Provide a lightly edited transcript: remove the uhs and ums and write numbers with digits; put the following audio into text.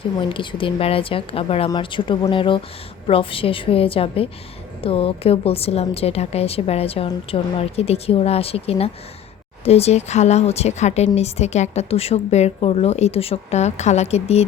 মইন কিছুদিন বেড়া যাক, আবার আমার ছোটো বোনেরও প্রফ শেষ হয়ে যাবে, তো কেউ বলছিলাম যে ঢাকায় এসে বেড়া যাওয়ার জন্য আর কি, দেখি ওরা আসে কিনা। তো এই যে খালা হচ্ছে খাটের নিচ থেকে একটা তুষক বের করলো, এই তুষকটা খালাকে দিয়ে।